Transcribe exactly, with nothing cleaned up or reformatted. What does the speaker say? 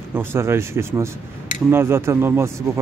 Yoksa kayış geçmez. Bunlar zaten normal sibop.